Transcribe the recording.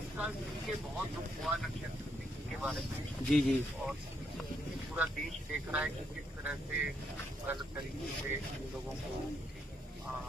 कल सुन के बहुत दुख हुआ नक्षत्र सिंह के बारे में। जी जी। और पूरा देश देख रहा है कि किस तरह से गलत तरीके से इन लोगों को।